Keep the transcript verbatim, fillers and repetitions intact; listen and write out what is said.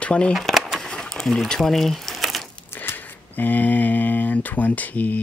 twenty, and do twenty, and twenty.